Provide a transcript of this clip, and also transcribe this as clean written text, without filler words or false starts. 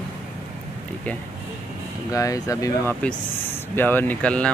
ठीक है। तो गाइस अभी मैं वापस ब्यावर निकलना है।